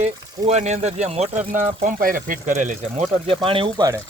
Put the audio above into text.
કૂવાની અંદર જે મોટરના પંપ આરે ફિટ કરેલી છે, મોટર જે પાણી ઉપાડે.